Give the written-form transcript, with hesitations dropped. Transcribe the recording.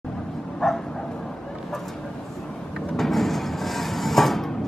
(no speech)